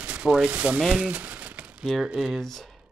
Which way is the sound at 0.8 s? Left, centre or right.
Centre.